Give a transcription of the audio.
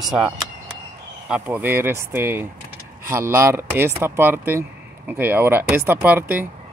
A poder jalar esta parte. Ok, ahora esta parte.